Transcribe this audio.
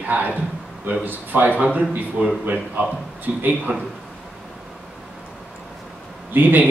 Had, where it was 500 before it went up to 800. Leaving